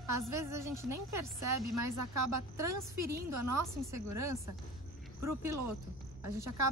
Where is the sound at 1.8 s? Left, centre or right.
Right.